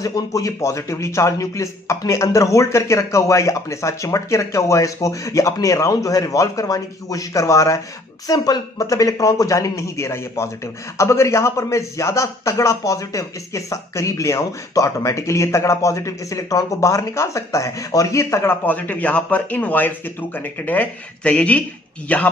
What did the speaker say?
उनको ये positively charge nucleus अपने अंदर होल्ड करके रखा हुआ है या अपने साथ चिमट के रखा हुआ है इसको, या अपने राउंड जो है रिवॉल्व करवाने की कोशिश करवा रहा है। सिंपल, मतलब इलेक्ट्रॉन को जाने नहीं दे रहा ये पॉजिटिव। अब अगर यहां पर मैं ज्यादा तगड़ा पॉजिटिव इसके करीब ले आऊं तो ऑटोमेटिकली ये तगड़ा पॉजिटिव इस इलेक्ट्रॉन को बाहर निकाल सकता है, और ये तगड़ा पॉजिटिव यहां पर इन वायर्स के थ्रू कनेक्टेड है। चाहिए जी, यहां।